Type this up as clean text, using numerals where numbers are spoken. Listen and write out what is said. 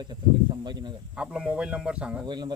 छत्रपती संभाजीनगर. आपला mobile number सांगा. Mobile number.